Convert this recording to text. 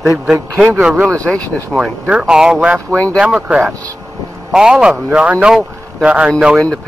They came to a realization this morning. They're all left-wing Democrats. All of them. There are no independent.